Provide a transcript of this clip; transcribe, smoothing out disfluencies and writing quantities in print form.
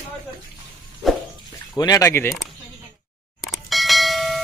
कोण्या टाकी ते?